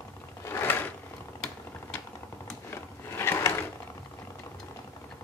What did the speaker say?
(no speech)